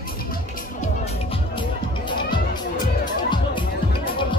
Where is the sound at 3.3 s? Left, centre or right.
Centre.